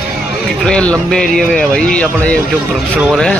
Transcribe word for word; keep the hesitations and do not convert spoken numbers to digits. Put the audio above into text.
कितने लंबे एरिया में है भाई अपने ये जो ब्रह्म सरोवर है।